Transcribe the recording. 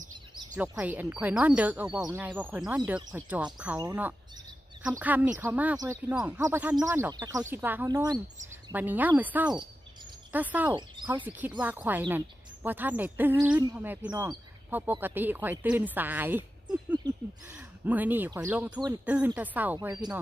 แล้วข่อยนอนเดิก เอาเว้าง่ายว่าข่อยนอนเดิก ข่อยจอบเขาเนาะ ค่ำๆ นี่เขามาพ่อแม่พี่น้อง เฮาบ่ทันนอนดอก แต่เขาคิดว่าเฮานอน บัดนี้ยามมื้อเช้า แต่เช้าเขาสิคิดว่าข่อยนั่นบ่ทันได้ตื่นพ่อแม่พี่น้อง เพราะปกติข่อยตื่นสาย มื้อนี้ข่อยลงทุนตื่นแต่เช้าพ่อแม่พี่น้อง